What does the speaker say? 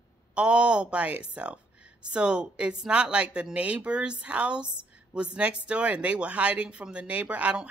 All by itself. So it's not like the neighbor's house was next door and they were hiding from the neighbor. I don't